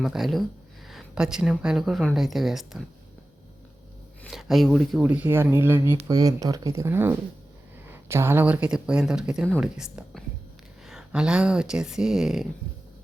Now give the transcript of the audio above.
నిమ్మకాయలు, పచ్చి నిమ్మకాయలు కూడా రెండు అయితే వేస్తాను. అవి ఉడికి ఉడికి ఆ నీళ్ళన్నీ పోయేంతవరకు అయితే కనుక, చాలా వరకు అయితే పోయేంతవరకు అయితే కనుక ఉడికిస్తాను. అలా వచ్చేసి.